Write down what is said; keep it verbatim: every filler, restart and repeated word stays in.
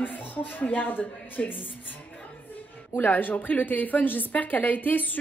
Franchouillarde qui existe. Oula, j'ai repris le téléphone, j'espère qu'elle a été